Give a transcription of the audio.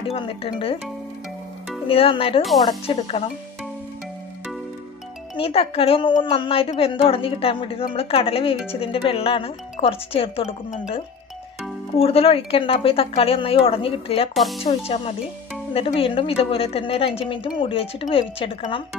വന്നിട്ടുണ്ട്. ഇനി ഇത് നന്നായിട്ട് ഉടച്ചെടുക്കണം. ഇനി തക്കാളി ഒന്ന് നന്നായിട്ട് വെന്തുടഞ്ഞ് കിട്ടാൻ വേണ്ടിയിട്ട് നമ്മൾ കടല വേവിച്ചതിന്റെ വെള്ളമാണ് കുറച്ച് ചേർത്ത് കൊടുക്കുന്നുണ്ട്. കൂടുതൽ ഒഴിക്കണ്ട, അപ്പോൾ ഈ തക്കാളി നന്നായി ഉടഞ്ഞ് കിട്ടില്ല, കുറച്ച് ഒഴിച്ചാൽ മതി. എന്നിട്ട് വീണ്ടും ഇതുപോലെ തന്നെ ഒരു 5 മിനിറ്റ് മൂടി വെച്ചിട്ട് വേവിച്ചെടുക്കണം.